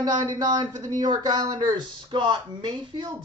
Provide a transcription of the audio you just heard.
99 for the New York Islanders, Scott Mayfield.